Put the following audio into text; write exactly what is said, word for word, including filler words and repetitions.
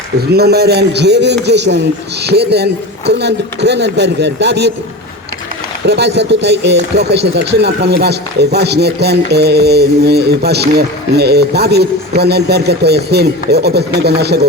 Z numerem dziewięćdziesiąt siedem Kronen- Kronenberger Dawid. Proszę Państwa, tutaj e, trochę się zatrzymam, ponieważ e, właśnie ten e, e, właśnie e, Dawid Kronenberger to jest syn e, obecnego naszego